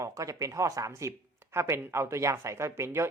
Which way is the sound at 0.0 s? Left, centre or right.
Right.